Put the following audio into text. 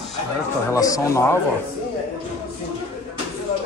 Certo, a relação nova, ó.